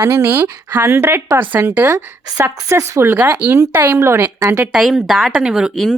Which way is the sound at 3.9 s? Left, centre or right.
Right.